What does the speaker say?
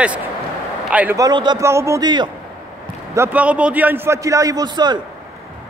Allez, le ballon ne doit pas rebondir. Ne doit pas rebondir une fois qu'il arrive au sol.